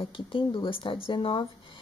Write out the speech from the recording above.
Aqui tem duas, tá? 19.